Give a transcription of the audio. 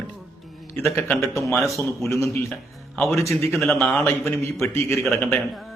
ഇതൊക്കെ കണ്ടിട്ടും മനസ്സൊന്നും കുലുങ്ങുന്നില്ല. അവർ ചിന്തിക്കുന്നില്ല നാളെ ഇവനും ഈ പെട്ടി കയറി കിടക്കണ്ടയാണ്.